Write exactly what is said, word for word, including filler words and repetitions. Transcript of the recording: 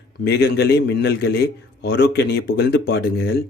மேகங்களே, மின்னல்களே, ஆரோக்கிய அன்னையை புகழ்ந்து பாடுங்கள்.